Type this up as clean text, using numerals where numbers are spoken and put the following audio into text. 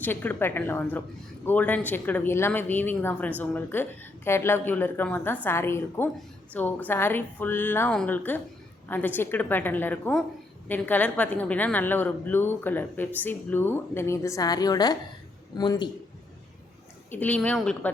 Checked பேட்டர்னில் வந்துடும். Golden checked எல்லாமே வீவிங் தான் ஃப்ரெண்ட்ஸ். உங்களுக்கு கேட்லாக் வியூவில் இருக்கிற மாதிரி தான் சாரீ இருக்கும். ஸோ சாரீ ஃபுல்லாக உங்களுக்கு அந்த செக்குடு பேட்டர்னில் இருக்கும். தென் கலர் பார்த்திங்க அப்படின்னா நல்ல ஒரு blue colour, Pepsi blue. தென் இது சாரியோட முந்தி. இதுலேயுமே உங்களுக்கு.